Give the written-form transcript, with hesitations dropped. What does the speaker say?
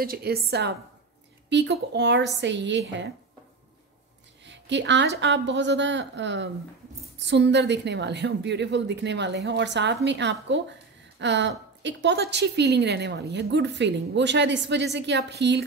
इस पीकॉक और से ये है कि आज आप बहुत ज़्यादा सुंदर दिखने वाले हो, ब्यूटीफुल दिखने वाले हो और साथ में आपको एक बहुत अच्छी फीलिंग रहने वाली है, गुड फीलिंग। वो शायद इस वजह से कि आप हील।